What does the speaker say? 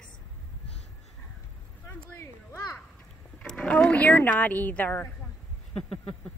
I'm bleeding a lot. Oh, you're not either.